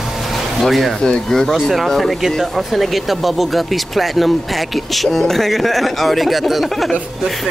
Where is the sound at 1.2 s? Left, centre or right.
Centre.